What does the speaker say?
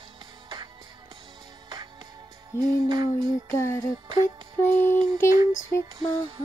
You know you gotta quit playing games with my heart.